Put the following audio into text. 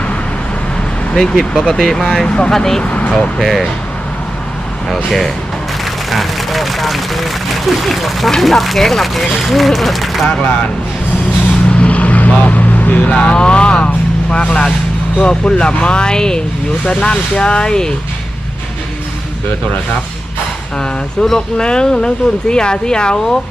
นี่คิดปกติไหม ปกติ โอเค โอเค อ่ะ หลับแกงหลับแกง ฝากร้าน บอกชื่อร้าน อ๋อฝากร้านตัวคุณละไม้อยู่สนามชัย เบอร์โทรศัพท์ 0611045456